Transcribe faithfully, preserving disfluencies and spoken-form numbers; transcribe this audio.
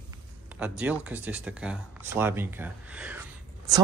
Отделка здесь такая слабенькая.